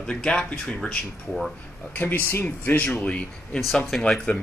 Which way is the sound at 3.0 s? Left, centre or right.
Centre.